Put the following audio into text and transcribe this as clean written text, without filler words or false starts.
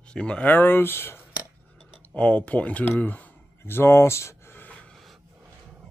See my arrows all pointing to exhaust.